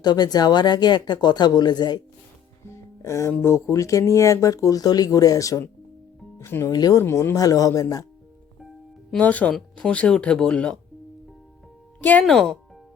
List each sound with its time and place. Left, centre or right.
0.0 s speech: left
2.6 s music: left
3.4 s speech: left
6.7 s speech: left
7.0 s speech: left
7.3 s speech: left
9.1 s speech: left
11.9 s speech: left
12.2 s speech: centre